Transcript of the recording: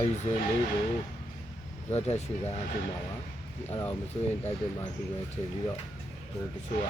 ဒီစင်လေးကိုဇွတ်တက်ရွှေဆိုင်အလှူမှာပါ။အဲ့တော့မစိုးရင်တိုက်တယ်မှာလှူမယ်ထင်ပြီးတော့ဟိုတချို့က